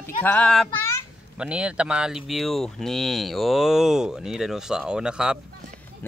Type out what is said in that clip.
สวัสดีครับ วันนี้จะมารีวิวนี่ โอ้นี่ไดโนเสาร์นะครับ